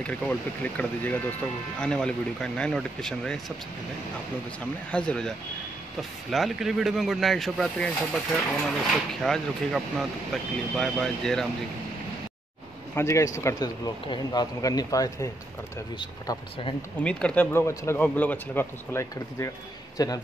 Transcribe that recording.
करके ऑल पे क्लिक कर दीजिएगा दोस्तों, आने वाले वीडियो का नया नोटिफिकेशन रहे सबसे पहले आप लोगों के सामने हाजिर हो जाए। तो फिलहाल के लिए वीडियो में गुड नाइट, शुभ रात्रि एंड सब खैर होना दोस्तों, ख्याल रखिएगा अपना। तब तक के लिए बाय बाय, जय राम जी की। हाँ जी गाइस, तो करते हैं इस ब्लॉग का एंड। रात में कर नहीं पाए थे तो करते हैं अभी उसको फटाफट से एंड। उम्मीद करते हैं ब्लॉग अच्छा लगा हो, ब्लॉग अच्छा लगा तो उसको लाइक कर दीजिएगा, चैनल।